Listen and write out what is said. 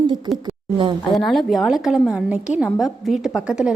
அதனால் வியாழக்கிழமை அன்னைக்கு நம்ம வீட்டு பக்கத்தில்.